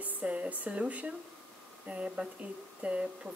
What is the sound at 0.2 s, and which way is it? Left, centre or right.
Speech, right.